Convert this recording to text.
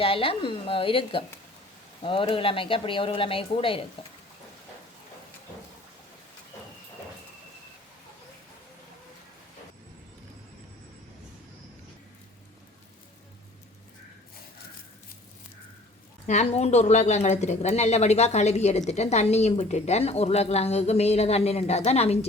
எல்லாம் இருக்கும். ஒரு கிழமைக்கு அப்படி ஒரு கிழமை கூட இருக்கும். நான் 3 உருளைக்கிழங்கு எடுத்துருக்கிறேன். நல்ல வடிவாக கழுவி எடுத்துட்டேன். தண்ணியும் விட்டுட்டேன். உருளைக்கிழங்குக்கு மேலே தண்ணி நின்றால் தான் அவிஞ்சு.